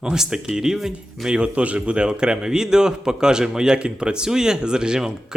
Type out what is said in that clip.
Ось такий рівень. Ми його теж буде окреме відео, покажемо, як він працює з режимом.